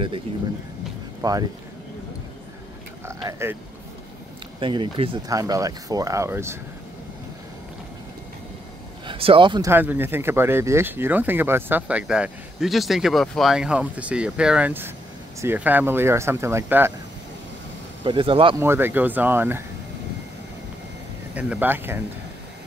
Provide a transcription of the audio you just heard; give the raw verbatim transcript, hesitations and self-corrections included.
Of the human body. I, I think it increased the time by like four hours. So oftentimes when you think about aviation, you don't think about stuff like that. You just think about flying home to see your parents, see your family or something like that. But there's a lot more that goes on in the back end.